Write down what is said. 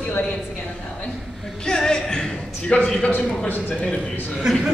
The audience again on that one. Okay. You got two more questions ahead of you, so.